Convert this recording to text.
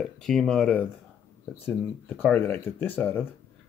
That came out of, that's in the car that I took this out of.